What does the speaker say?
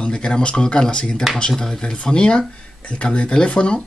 Donde queramos colocar la siguiente roseta de telefonía, el cable de teléfono.